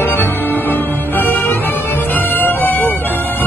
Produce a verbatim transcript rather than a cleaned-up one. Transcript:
(no speech)